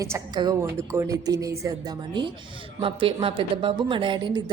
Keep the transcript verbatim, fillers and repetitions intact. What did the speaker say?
చక్కగా వండుకొని తినేసేద్దామని మా పె మా పెద్ద బాబు, మా డాడీని ఇద్దరు.